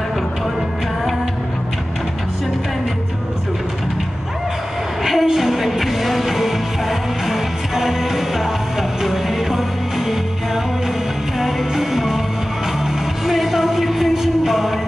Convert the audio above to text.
กว่าคนรัก ฉันเป็นในทุกๆให้ฉันเป็นเพื่อนเป็นแฟนของเธอได้หรือเปล่าตอบโจทย์ให้คนที่เหงาอย่างเธอได้ทุกมอง ไม่ต้องคิดถึงฉันบ่อย